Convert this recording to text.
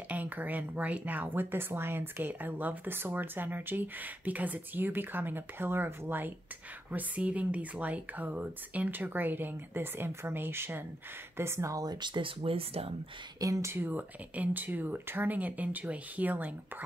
Anchor in right now with this Lionsgate. I love the swords energy because it's you becoming a pillar of light, receiving these light codes, integrating this information, this knowledge, this wisdom into turning it into a healing process.